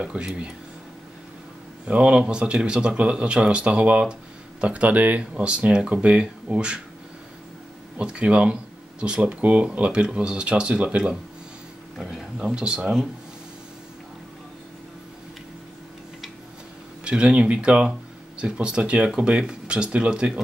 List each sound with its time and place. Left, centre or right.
0.0 s speech: centre
1.9 s speech: right
8.0 s speech: centre
12.0 s a sound: centre
12.4 s speech: centre
17.0 s speech: centre